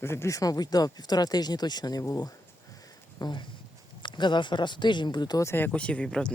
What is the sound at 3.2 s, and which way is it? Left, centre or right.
Speech, left.